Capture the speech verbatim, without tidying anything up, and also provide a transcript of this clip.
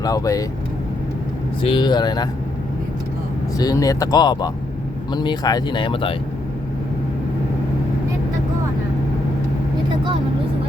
เราไป ซื้ออะไรนะ ซื้อเนตตะกร้อบ่ มันมีขายที่ไหนมาต่อย เน็ตตะกร้อนะ เน็ตตะกร้อมันรู้สึกว่า